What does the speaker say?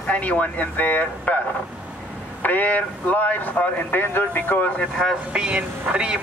Anyone in their path. Their lives are in danger because it has been 3